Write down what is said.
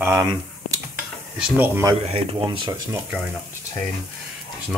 It's not a motorhead one, so it's not going up to 10. It's